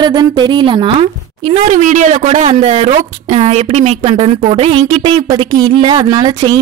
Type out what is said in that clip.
தெரியலனா இன்னொரு வீடியோவில் கூட அந்த ரோப் எப்படி மேக் பண்ணுறதுன்னு போடுறேன். என்கிட்ட இப்போதைக்கு இல்லை, அதனால செயின்.